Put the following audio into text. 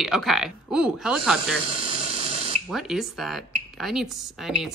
Okay. Ooh, helicopter. What is that? I need